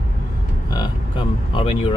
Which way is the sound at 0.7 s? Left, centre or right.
Centre.